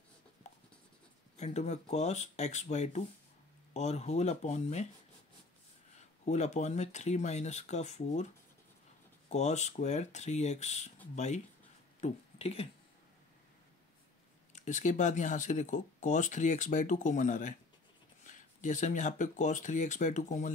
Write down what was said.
Into में cos x by 2 और whole upon में 3 माइनस का 4 cos square 3x by 2, ठीक है। इसके बाद यहाँ से देखो cos 3x by 2 common आ रहा है, जैसे हम यहाँ पे cos 3x by 2 common.